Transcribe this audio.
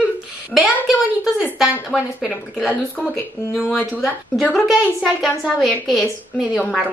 Vean qué bonitos están. Bueno, esperen, porque la luz como que no ayuda. Yo creo que ahí se alcanza a ver que es medio marrón.